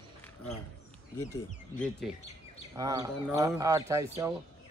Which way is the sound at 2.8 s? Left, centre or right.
Centre.